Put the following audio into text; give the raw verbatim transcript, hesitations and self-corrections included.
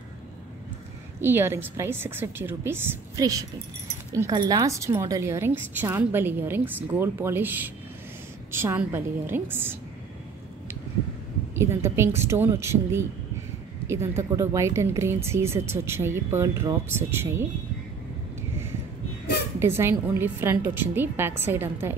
ఈ ear rings price six fifty rupees, free shipping. ఇంకా last model ear rings, chandbali ear rings, gold polish chandbali ear rings. ఇదంతా pink stone వచ్చింది. ఇదంతా కూడా white and green సీజెడ్స్ వచ్చాయి, pearl drops వచ్చాయి. Design only front వచ్చింది, back side అంతా.